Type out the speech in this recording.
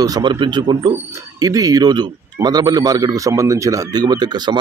సమర్పించుకుంటూ ఇది ఈరోజు మదనపల్లి మార్కెట్కు సంబంధించిన దిగుమతి యొక్క.